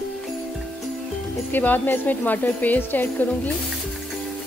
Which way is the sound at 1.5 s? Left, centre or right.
Left.